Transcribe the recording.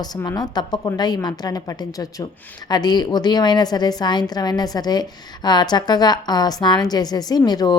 కోసం మనం తప్పకుండా ఈ మంత్రాన్ని పఠించవచ్చు. అది ఉదయం అయినా సరే, సాయంత్రం అయినా సరే, చక్కగా స్నానం చేసేసి మీరు.